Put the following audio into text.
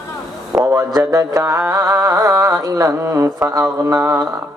ওয়াজাদাকা আইলান ফাআগনা।